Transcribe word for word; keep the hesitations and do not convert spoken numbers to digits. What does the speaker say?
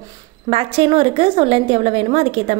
Back செயினும் இருக்குது. So length எவ்வளோ வேணுமோ அதுக்கேற்ற